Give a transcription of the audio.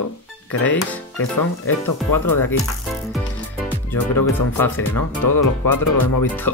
Creéis que son estos cuatro de aquí? Yo creo que son fáciles, ¿no? Todos los cuatro los hemos visto.